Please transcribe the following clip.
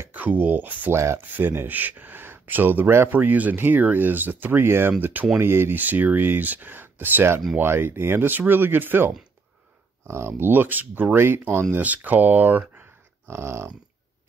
Cool flat finish. So the wrap we're using here is the 3M, the 2080 series, the satin white, and it's a really good film. Looks great on this car.